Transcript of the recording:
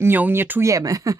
nią nie czujemy.